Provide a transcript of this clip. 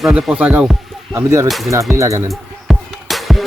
আপনাদের পচা গাও আমি দেওয়ার হচ্ছে না, আপনি লাগানেন।